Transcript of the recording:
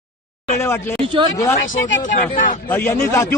पेढे वाटले, यांनी जाती.